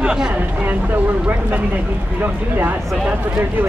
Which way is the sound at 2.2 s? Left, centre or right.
Right.